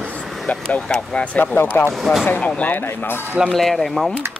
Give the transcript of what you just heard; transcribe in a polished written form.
Đập đầu cọc và xây đập đầu cọc và xây hồ móng, lăm le đầy móng.